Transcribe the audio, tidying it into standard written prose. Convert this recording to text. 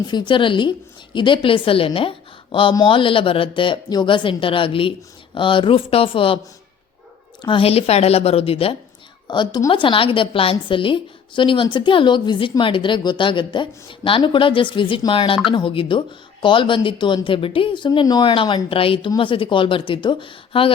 ಫ್ಯೂಚರಲ್ಲಿ ಇದೇ ಪ್ಲೇಸಲ್ಲೇ ಮಾಲ್ ಎಲ್ಲ ಬರುತ್ತೆ, ಯೋಗ ಸೆಂಟರ್ ಆಗಲಿ, roof top helipad ಎಲ್ಲ ಬರೋದಿದೆ. ತುಂಬ ಚೆನ್ನಾಗಿದೆ ಪ್ಲ್ಯಾನ್ಸಲ್ಲಿ. ಸೊ ನೀವು ಒಂದ್ಸತಿ ಅಲ್ಲಿ ಹೋಗಿ ವಿಸಿಟ್ ಮಾಡಿದರೆ ಗೊತ್ತಾಗುತ್ತೆ. ನಾನು ಕೂಡ ಜಸ್ಟ್ ವಿಸಿಟ್ ಮಾಡೋಣ ಅಂತಲೇ ಹೋಗಿದ್ದು. ಕಾಲ್ ಬಂದಿತ್ತು ಅಂತ ಹೇಳ್ಬಿಟ್ಟು ಸುಮ್ಮನೆ ನೋಡೋಣ ಒಂದು ಟ್ರೈ, ತುಂಬ ಸತಿ ಕಾಲ್ ಬರ್ತಿತ್ತು. ಹಾಗಾಗಿ.